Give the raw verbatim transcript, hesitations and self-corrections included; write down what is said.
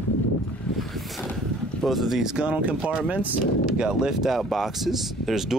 Both of these gunnel compartments, you got lift out boxes. There's dual